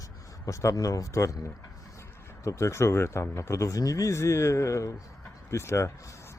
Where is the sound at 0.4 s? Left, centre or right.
Left.